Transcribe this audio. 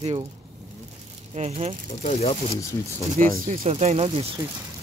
Dey o. Sometimes the apple dey sweet. Sometimes. E dey sweet, sometimes e no dey sweet.